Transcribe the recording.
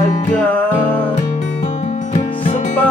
Ka.